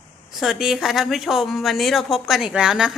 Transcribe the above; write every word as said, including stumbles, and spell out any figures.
สวัสดีค่ะท่านผู้ชมวันนี้เราพบกันอีกแล้วนะคะ